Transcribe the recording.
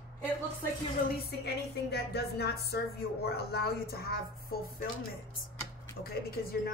It looks like you're releasing anything that does not serve you or allow you to have fulfillment, okay? Because you're not.